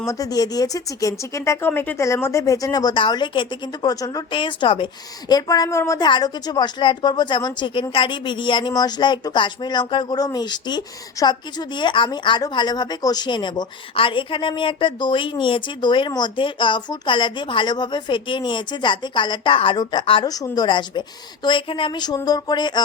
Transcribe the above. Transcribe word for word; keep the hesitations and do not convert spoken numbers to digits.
মধ্যে দিয়ে দিয়েছি চিকেন। চিকেনটাকেও আমি একটু তেলের মধ্যে ভেজে নেবো, তাহলে খেতে কিন্তু প্রচণ্ড টেস্ট হবে। এরপর আমি ওর মধ্যে আরও কিছু মশলা অ্যাড করবো, যেমন চিকেন কারি, বিরিয়ানি মশলা, একটু কাশ্মীর লঙ্কার গুঁড়ো, মিষ্টি, সব কিছু দিয়ে আমি আরও ভালোভাবে কষিয়ে নেব। আর এখানে আমি একটা দই নিয়েছি, দইয়ের মধ্যে ফুড কালার দিয়ে ভালোভাবে ফেটিয়ে নিয়েছি যাতে কালারটা আরোটা আরও সুন্দর আসবে। তো এখানে আমি সুন্দর করে।